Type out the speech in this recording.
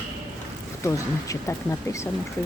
Хто знає, чи так написано, що.